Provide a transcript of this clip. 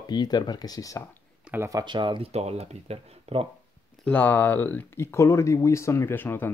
Peter perché si sa, ha la faccia di tolla Peter, però i colori di Winston mi piacciono tantissimo.